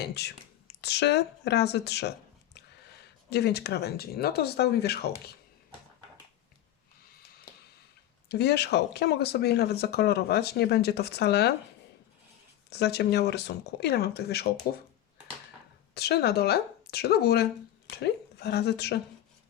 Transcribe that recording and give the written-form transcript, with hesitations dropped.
3 razy 3. 9 krawędzi. No to zostały mi wierzchołki. Wierzchołki. Ja mogę sobie je nawet zakolorować. Nie będzie to wcale zaciemniało rysunku. Ile mam tych wierzchołków? 3 na dole, 3 do góry, czyli 2 razy 3.